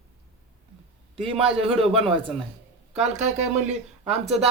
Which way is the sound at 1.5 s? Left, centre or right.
Centre.